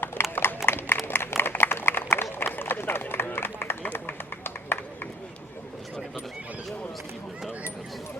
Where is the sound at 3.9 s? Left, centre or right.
Left.